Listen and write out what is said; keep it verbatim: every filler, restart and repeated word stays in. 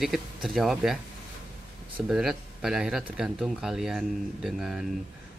Sedikit terjawab ya. Sebenarnya pada akhirnya tergantung kalian dengan.